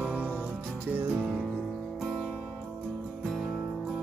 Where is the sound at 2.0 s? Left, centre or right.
Centre.